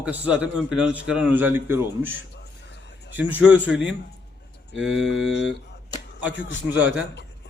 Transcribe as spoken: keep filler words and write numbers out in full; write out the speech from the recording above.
Markası zaten ön plana çıkaran özellikleri olmuş. Şimdi şöyle söyleyeyim. Ee, akü kısmı zaten.